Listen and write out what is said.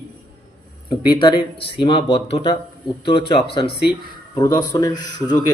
বেতারের সীমাবদ্ধতা। উত্তর হচ্ছে অপশান সি, প্রদর্শনের সুযোগের।